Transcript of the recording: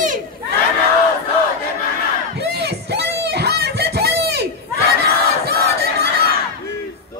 زن آزاد منم. هیستوری هرزه تویی، زن آزاد منم.